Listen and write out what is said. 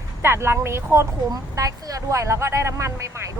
จัดลังนี้โคตรคุ้มได้เสื้อด้วย แล้วก็ได้น้ำมันใหม่ๆ